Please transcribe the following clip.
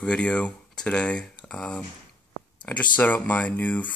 Video today. I just set up my new